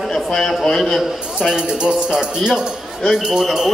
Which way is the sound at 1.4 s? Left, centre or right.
Right.